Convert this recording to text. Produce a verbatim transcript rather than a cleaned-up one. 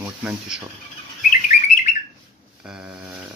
وتمن أشهر. آه.